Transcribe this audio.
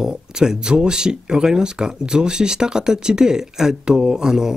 つまり増資、わかりますか？増資した形で、